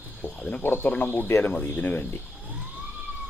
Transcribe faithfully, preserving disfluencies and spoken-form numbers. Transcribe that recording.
ഓ, അതിന് പുറത്തൊരെണ്ണം പൂട്ടിയാലും മതി ഇതിനു വേണ്ടി.